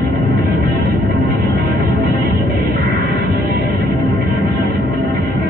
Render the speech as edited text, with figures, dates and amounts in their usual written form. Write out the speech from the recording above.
(no speech)